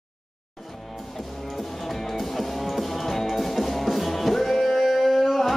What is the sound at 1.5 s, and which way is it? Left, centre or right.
Music, centre.